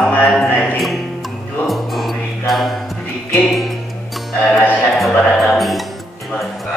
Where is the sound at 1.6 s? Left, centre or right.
Centre.